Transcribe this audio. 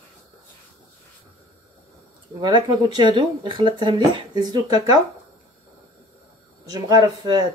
Voilà كما كنتم تشاهدوا خلطتها مليح. نزيدو الكاكاو جوج مغارف.